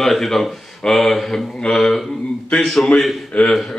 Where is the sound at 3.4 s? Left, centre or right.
Left.